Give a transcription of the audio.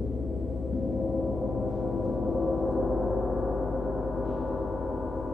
(no speech)